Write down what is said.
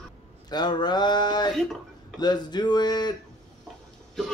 All right, let's do it.